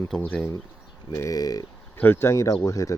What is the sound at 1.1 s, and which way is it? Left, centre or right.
Speech, left.